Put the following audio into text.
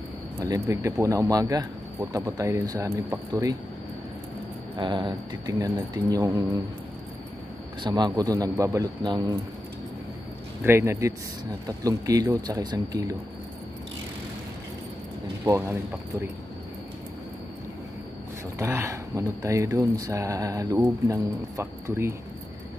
Malamig na po na umaga. Punta po tayo din sa aming factory. Titingnan natin yung kasamahan ko doon nagbabalot ng dry na dates na 3 kilo at saka 1 kilo. Yan po ang aming factory. So tara, manood tayo doon sa loob ng factory.